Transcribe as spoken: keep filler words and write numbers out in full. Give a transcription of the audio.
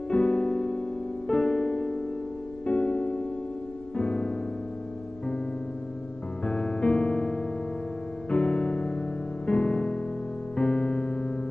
(no speech)